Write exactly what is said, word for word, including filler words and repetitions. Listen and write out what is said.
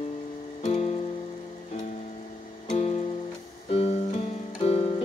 (no speech)